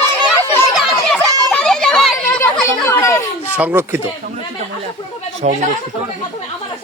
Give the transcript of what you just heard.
সংরক্ষিত, সংরক্ষিত।